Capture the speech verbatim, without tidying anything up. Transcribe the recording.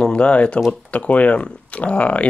Да, это вот такое а,